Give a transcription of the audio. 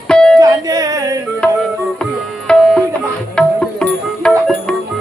கண்ணே.